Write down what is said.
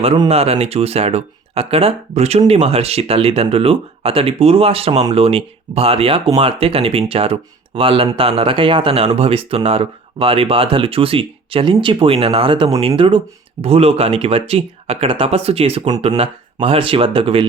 ఎవరున్నారని చూశాడు. అక్కడ భృశుండి మహర్షి తల్లిదండ్రులు, అతడి పూర్వాశ్రమంలోని భార్య, కుమార్తె కనిపించారు. వాళ్ళంతా నరకయాతన అనుభవిస్తున్నారు. వారి బాధలు చూసి చలించిపోయిన నారద మునీంద్రుడు భూలోకానికి వచ్చి అక్కడ తపస్సు చేసుకుంటున్న మహర్షి వద్దకు వెళ్ళి.